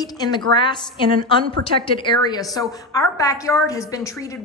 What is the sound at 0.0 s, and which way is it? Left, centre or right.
Speech, centre.